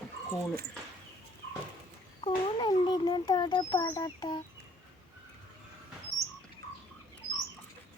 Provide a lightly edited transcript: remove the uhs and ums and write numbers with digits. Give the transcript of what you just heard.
കൂണ്. കൂണെന്തിനോട് പാടട്ടെ?